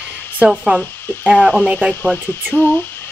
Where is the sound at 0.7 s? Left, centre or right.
Right.